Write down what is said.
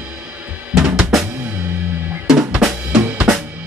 (no speech)